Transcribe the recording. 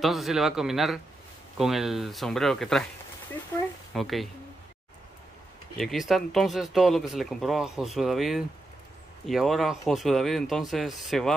Entonces sí le va a combinar con el sombrero que traje. Sí, pues. Ok. Y aquí está entonces todo lo que se le compró a Josué David. Y ahora Josué David entonces se va.